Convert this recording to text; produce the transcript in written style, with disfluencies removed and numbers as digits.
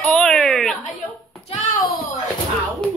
Ciao! Ciao!